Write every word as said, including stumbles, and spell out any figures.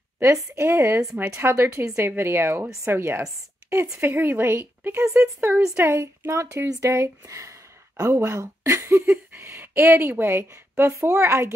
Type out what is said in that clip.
This is my Toddler Tuesday video, so yes, it's very late because it's Thursday, not Tuesday. Oh well. Anyway, before I